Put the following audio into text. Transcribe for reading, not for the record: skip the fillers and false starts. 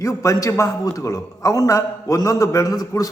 ಇವು ಪಂಚಮಹಾಭೂತಗಳು. ಅವನ್ನ ಒಂದೊಂದು ಬೆಳೆದು.